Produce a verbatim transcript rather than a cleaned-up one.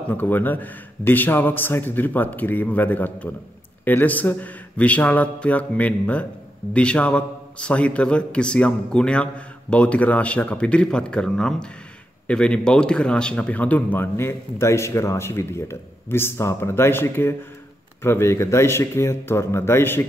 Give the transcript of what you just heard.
වන දිශාවක් සහිත ඉදිරිපත් කිරීම වැදගත් වන. එලෙස විශාලත්වයක් මෙන්ම දිශාවක් සහිතව කිසියම් ගුණයක් භෞතික රාශියක් අපි ඉදිරිපත් කරනවා නම් එවැනි භෞතික රාශින් අපි හඳුන්වන්නේ දෛශික රාශි විදියට. විස්ථාපන දෛශිකය, ප්‍රවේග දෛශිකය, ත්වරණ දෛශිකය.